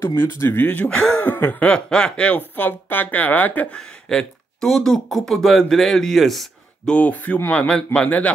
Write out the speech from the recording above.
Minutos de vídeo. Eu falo pra caraca. É tudo culpa do André Elias, do filme Mané da